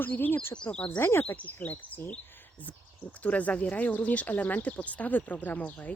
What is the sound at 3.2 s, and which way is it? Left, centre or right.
Speech, left.